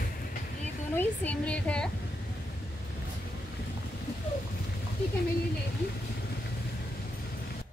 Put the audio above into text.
ये दोनों ही same rate है। ठीक है, मैं ये ले रही हूँ।